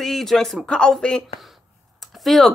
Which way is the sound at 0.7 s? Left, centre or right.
Left.